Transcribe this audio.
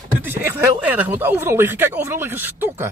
Dit is echt heel erg, want overal liggen, kijk, overal liggen stokken.